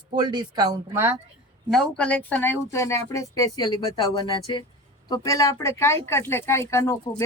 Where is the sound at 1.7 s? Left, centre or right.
Centre.